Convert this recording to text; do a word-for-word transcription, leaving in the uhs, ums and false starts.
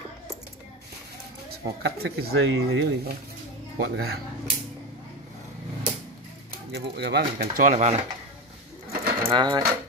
Sau cắt hết cái dây ấy thì nó gọn gàng. Nhiệm vụ các bác chỉ cần cho này vào này. Đấy.